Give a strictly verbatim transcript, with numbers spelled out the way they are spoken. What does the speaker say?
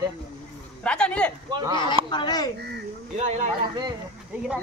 ராஜா நில்லு.